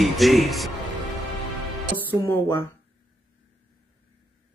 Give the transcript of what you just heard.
Súnmọ́ wa.